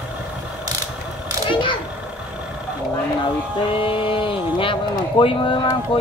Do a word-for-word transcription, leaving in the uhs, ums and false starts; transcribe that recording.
នៅទេញ៉ាំមកអង្គុយមើលមកអង្គុយ។